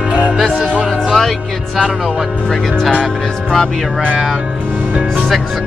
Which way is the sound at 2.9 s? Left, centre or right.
Centre.